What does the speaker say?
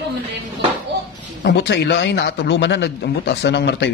Ambot sa ila ay naatulo man na, ambot asa nang Martay.